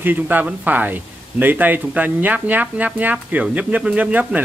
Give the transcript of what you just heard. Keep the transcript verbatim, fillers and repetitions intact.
Khi chúng ta vẫn phải lấy tay chúng ta nháp nháp nháp nháp kiểu nhấp nhấp nhấp nhấp nhấp này.